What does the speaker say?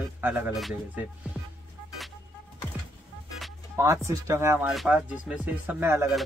अलग अलग जगह से। 5 सिस्टम है हमारे पास, जिसमें से सब में अलग अलग।